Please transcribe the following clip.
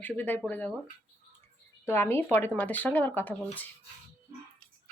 অসুবিধায় পড়ে যাব। তো আমি পরে তোমাদের সঙ্গে আবার কথা বলছি।